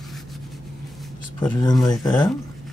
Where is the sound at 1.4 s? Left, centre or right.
Centre.